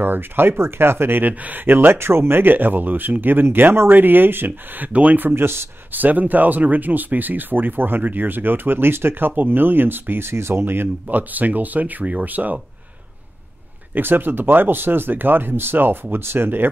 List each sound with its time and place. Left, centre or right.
0.0 s speech: right
1.2 s speech: right
4.5 s speech: right
5.3 s speech: right
5.9 s speech: right
10.6 s speech: right
13.9 s speech: right